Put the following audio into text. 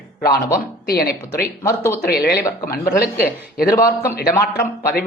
இராணுவம், தீயணைப்புத்துறை, மருத்துவத்துறையில் வேலை பார்க்கும் அன்பர்களுக்கு எதிர்பார்க்கும் இடமாற்றம், பதவி.